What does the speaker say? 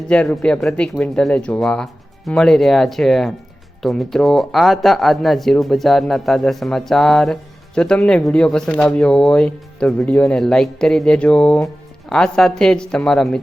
હજાર રૂપિયા પ્રતિ ક્વિન્ટલે જોવા મળી રહ્યા છે. તો મિત્રો, આ હતા આજના જીરું બજારના તાજા સમાચાર. જો તમને વિડીયો પસંદ આવ્યો હોય તો વિડીયોને લાઈક કરી દેજો. આ સાથે જ તમારા